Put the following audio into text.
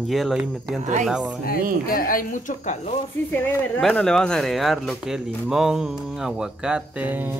Hielo ahí metido entre el agua. Sí. Porque hay mucho calor. Sí se ve, ¿verdad? Bueno, le vamos a agregar lo que es limón, aguacate.